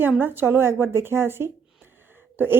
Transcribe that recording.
আমরা, চলো একবার দেখে আসি। তো।